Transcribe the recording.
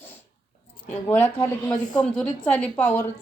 गोळ्या खाल्ल्या की माझी कमजोरीच चालली, पावर.